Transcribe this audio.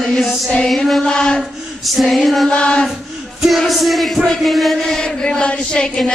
You're staying alive, staying alive. Feel the city breaking and everybody shaking.